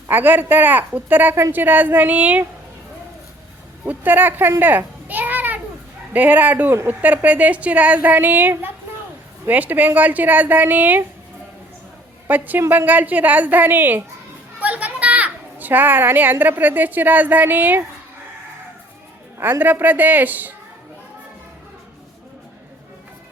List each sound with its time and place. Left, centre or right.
0.1 s a woman's voice: right
3.8 s a woman's voice: right
4.6 s children playing: right
6.1 s a woman's voice: right
12.3 s a woman's voice: right
19.4 s a woman's voice: right